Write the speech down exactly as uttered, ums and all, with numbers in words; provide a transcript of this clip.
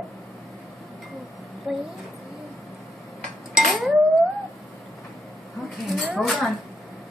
Okay, hold on.